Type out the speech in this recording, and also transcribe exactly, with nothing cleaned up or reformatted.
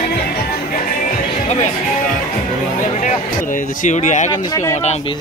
रे। शिवड़ी आया कि इसके मोटा।